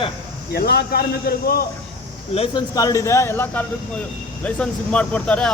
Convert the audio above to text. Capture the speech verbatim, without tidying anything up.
ಎಲ್ಲ ಕಾರ್ಮಿಕರಿಗೂ licence card ಇದೆ. ಎಲ್ಲ ಕಾರ್ಮಿಕರಿಗೂ ಲೈಸೆನ್ಸ್ ಇದು ಮಾಡಿಕೊಡ್ತಾರೆ.